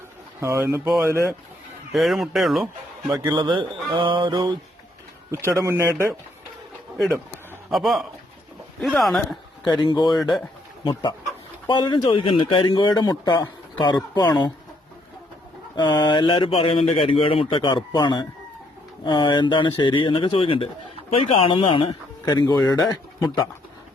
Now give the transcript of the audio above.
ഇന്നിപ്പോ അതിൽ 7 മുട്ടയേ ഉള്ളൂ. ബാക്കിയുള്ളത് ഒരു ഉച്ചയുടെ മുന്നേയായിട്ട് ഇടും. അപ്പൊ ഇതാണ് കരിങ്കോഴിയുടെ മുട്ട. പലരും ചോദിക്കുന്നുണ്ട് കരിങ്കോഴിയുടെ മുട്ട കറുപ്പാണോ? എല്ലാവരും പറയുന്നുണ്ട് കരിങ്കോഴിയുടെ മുട്ട കറുപ്പാണ്, എന്താണ് ശരി എന്നൊക്കെ ചോദിക്കുന്നുണ്ട്. അപ്പൊ ഈ കാണുന്നതാണ് കരിങ്കോഴിയുടെ മുട്ട.